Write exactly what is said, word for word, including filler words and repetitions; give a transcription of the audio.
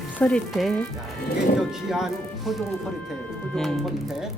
서리태. 야, 이게 저 귀한 토종 서리태, 토종 네. 서리태.